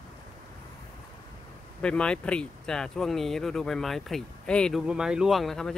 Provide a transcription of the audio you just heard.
ใบไม้ผลิจ้ะช่วงนี้ฤดูใบไม้ผลิเอ้ยดูใบไม้ร่วงนะคะไม่ใช่